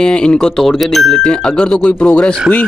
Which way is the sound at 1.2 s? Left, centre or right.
Centre.